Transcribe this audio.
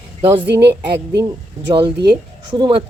10 দিনে একদিন জল দিয়ে শুধুমাত্র।